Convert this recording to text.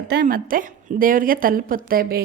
ಮತ್ತು ದೇವ್ರಿಗೆ ತಲುಪುತ್ತೆ.